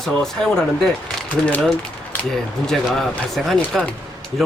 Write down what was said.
사용을 하는데 그러면은 예, 문제가 발생하니까. 이런.